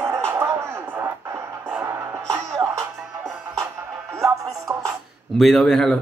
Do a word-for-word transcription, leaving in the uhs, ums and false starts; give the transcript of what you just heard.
Un video bien